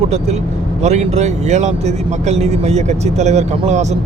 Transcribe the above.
கூட்டத்தில் வருகின்ற 7ஆம் தேதி மக்கள் நீதி மய்ய கட்சி தலைவர் கமல்ஹாசன்.